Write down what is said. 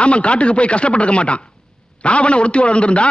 ராமன் காட்டுக்கு போய் கஷ்டப்பட்டிருக்க மாட்டான். ராவண ஒருத்தியோட இருந்திருந்தா.